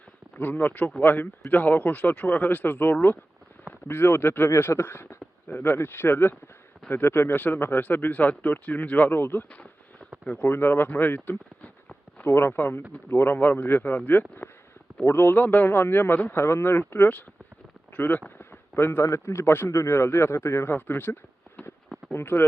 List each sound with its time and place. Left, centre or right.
0.3 s speech: left
3.7 s speech: left
9.5 s a sound: left
10.2 s speech: left
12.3 s speech: left
16.4 s speech: left
17.9 s speech: left
18.3 s a sound: left
19.0 s speech: left